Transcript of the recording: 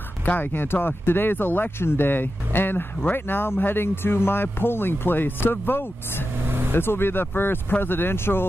God, I can't talk. Today is election day, and right now I'm heading to my polling place to vote. This will be the first presidential